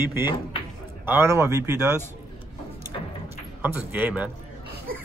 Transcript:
VP? I don't know what VP does. I'm just gay, man.